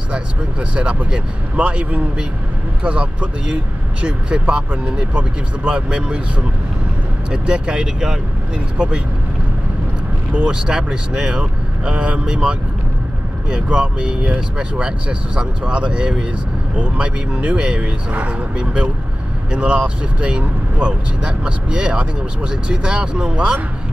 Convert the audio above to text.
That sprinkler set up again. Might even be because I've put the YouTube clip up, and then it probably gives the bloke memories from a decade ago, and he's probably more established now. He might, you know, grant me special access or something to other areas, or maybe even new areas or anything that have been built in the last 15. Well, gee, that must be, yeah, I think it was it 2001?